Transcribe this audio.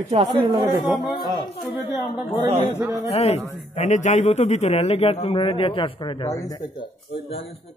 আসলে লগে দেখো। আমরা ঘরে নিয়ে এই এনে যাইব তো ভিতরে, এর লেগে তোমরা দিয়ে চার্জ করে যাবে। ওই ড্রাগ।